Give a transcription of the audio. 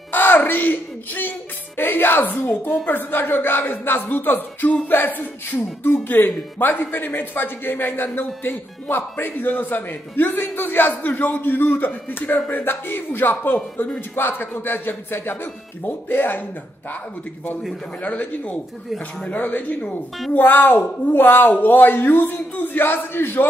Ahri, Jinx e Yasuo como personagens jogáveis nas lutas 2 vs 2 do game. Mas infelizmente o Fight Game ainda não tem uma previsão de lançamento. E os entusiastas do jogo de luta que estiveram presentes na EVO Japão 2024, que acontece dia 27 de abril, que vão ter ainda, tá? Eu vou ter que voltar, é melhor eu ler de novo. Acho melhor eu ler de novo. Uau, uau, ó, e os entusiastas de jogos